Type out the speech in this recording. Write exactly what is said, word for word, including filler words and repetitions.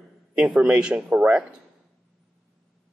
Information correct?